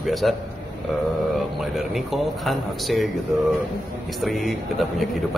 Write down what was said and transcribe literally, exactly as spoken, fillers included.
Biasa, uh, mulai dari Nicole, Khan, Akse gitu, istri, kita punya kehidupan.